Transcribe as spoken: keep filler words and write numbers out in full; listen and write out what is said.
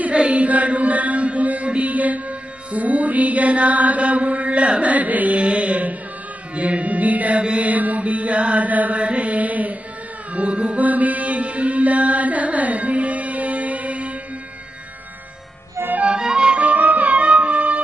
கைகளுடன் கூடிய சூரியனாக உள்ளவரே, எண்ணிடவே முடியாதவரே, உருவமே இல்லாதவரே.